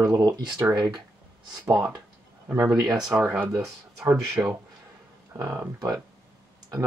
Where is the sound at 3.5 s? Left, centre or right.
Right.